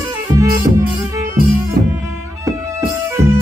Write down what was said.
(no speech)